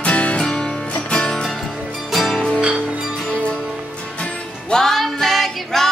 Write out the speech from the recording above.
One-legged.